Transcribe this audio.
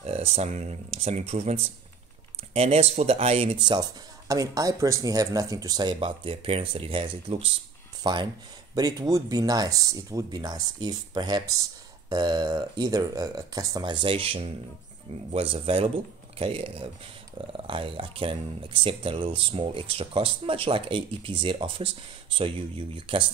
some improvements. And as for the IEM itself, I mean, I personally have nothing to say about the appearance that it has. It looks fine, but it would be nice if perhaps either a customization was available. Okay, I can accept a little small extra cost, much like EPZ offers. So you